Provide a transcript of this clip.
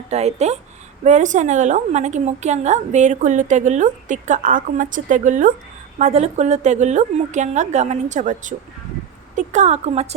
అయితే వేరుశెనగలో మనకి ముఖ్యంగా వేరుకుళ్ళు తెగుళ్ళు, తిక్క ఆకుమచ్చ తెగుళ్ళు, మొదలు కుళ్ళు తెగుళ్ళు ముఖ్యంగా గమనించవచ్చు. తిక్క ఆకుమచ్చ.